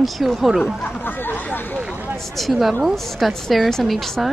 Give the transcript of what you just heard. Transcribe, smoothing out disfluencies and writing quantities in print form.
Horu. It's two levels, got stairs on each side.